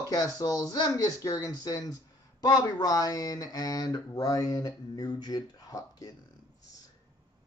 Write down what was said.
Kessel, Zemgus Girgensons, Bobby Ryan, and Ryan Nugent-Hopkins.